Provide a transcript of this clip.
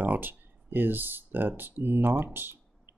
About is that not